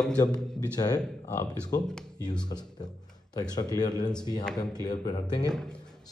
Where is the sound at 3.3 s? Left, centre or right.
Centre.